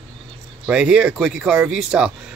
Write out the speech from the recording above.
Right here, Quickie Car Review style.